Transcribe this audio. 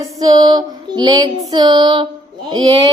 Legs.